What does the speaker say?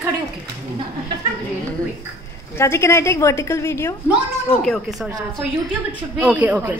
खड़े होके। Really quick. Chachi, can I take vertical video? No. Okay, sorry. For YouTube it should be. Okay.